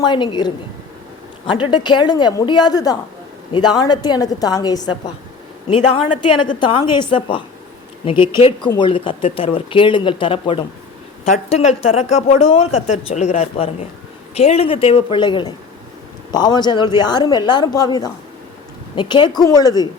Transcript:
நீங்கள் இருங்க. ஆண்டவர்கிட்ட கேளுங்க. முடியாது தான், நிதானத்தை எனக்கு தாங்க ஏசப்பா, நிதானத்தை எனக்கு தாங்க ஏசப்பா. நீங்கள் கேட்கும் பொழுது கர்த்தர் தருவார். கேளுங்கள் தரப்படும், தட்டுங்கள் திறக்கப்படும் கர்த்தர் சொல்லுகிறார் பாருங்க. கேளுங்க தேவ பிள்ளைகளை. பாவம் செய்த பொழுது யாரும் எல்லாரும் பாவிதான். நீ கேட்கும் பொழுது.